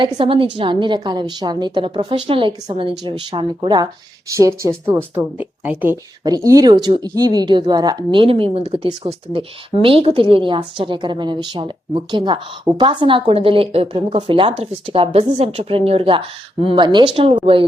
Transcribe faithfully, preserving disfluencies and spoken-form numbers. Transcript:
తనకి సంబంధించిన అన్ని రకాల విషయాల్ని, తన ప్రొఫెషనల్ లైఫ్కి సంబంధించిన విషయాల్ని కూడా షేర్ చేస్తూ వస్తూ ఉంది. అయితే మరి ఈ రోజు ఈ వీడియో ద్వారా నేను మీ ముందుకు తీసుకొస్తుంది మీకు తెలియని ఆశ్చర్యకరమైన విషయాలు. ముఖ్యంగా ఉపాసనా కొణిదెల ప్రముఖ ఫిలాంథ్రపిస్ట్ గా, బిజినెస్ ఎంటర్ప్రెన్యూర్ గా నేషనల్.